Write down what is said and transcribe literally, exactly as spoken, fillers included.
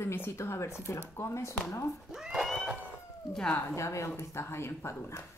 Premiecitos a ver si te los comes o no. Ya, ya veo que estás ahí en faduna.